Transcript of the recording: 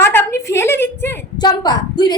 আপনি ফেলে দিচ্ছেন। চম্পা, তুই।